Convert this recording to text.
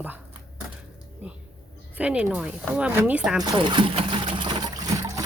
บ่ นี่ ใส่หน่อยๆ เพราะว่ามันมีสามต้น